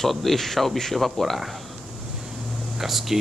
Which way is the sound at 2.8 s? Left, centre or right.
Centre.